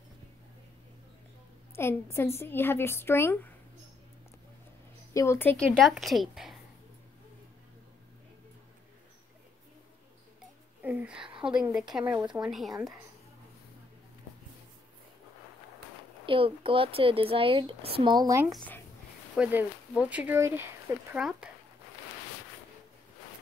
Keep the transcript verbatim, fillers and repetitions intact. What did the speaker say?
And since you have your string, you will take your duct tape, and holding the camera with one hand, you'll go out to a desired small length for the Vulture Droid, the prop.